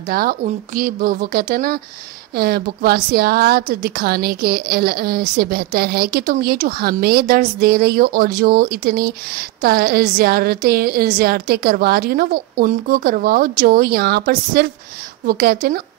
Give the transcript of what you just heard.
उनकी वो कहते हैं ना बकवासियात दिखाने के से बेहतर है कि तुम ये जो हमें दर्स दे रही हो और जो इतनी ज़ियारतें करवा रही हो ना, वो उनको करवाओ जो यहाँ पर सिर्फ वो कहते हैं ना।